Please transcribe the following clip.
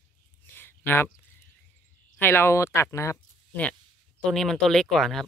นะครับ ให้เราตัดนะครับ เนี่ยต้นนี้มันต้นเล็กกว่านะครับ